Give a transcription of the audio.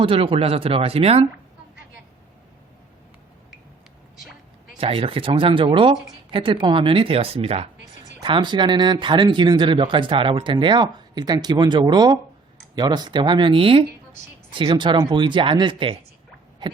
모드를 골라서 들어가시면 자, 이렇게 정상적으로 해틀폰 화면이 되었습니다. 다음 시간에는 다른 기능들을 몇 가지 더 알아볼 텐데요. 일단 기본적으로 열었을 때 화면이 지금처럼 보이지 않을 때.